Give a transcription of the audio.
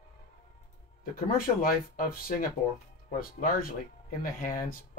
The commercial life of Singapore was largely in the hands